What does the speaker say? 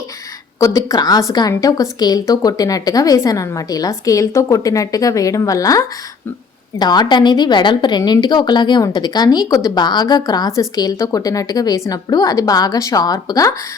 కొద్ది క్రాస్గా అంటే ఒక స్కేల్తో కొట్టినట్టుగా వేసాను అనమాట. ఇలా స్కేల్తో కొట్టినట్టుగా వేయడం వల్ల డాట్ అనేది వెడల్పు రెండింటికి ఒకలాగే ఉంటుంది. కానీ కొద్ది బాగా క్రాస్ స్కేల్తో కొట్టినట్టుగా వేసినప్పుడు అది బాగా షార్ప్గా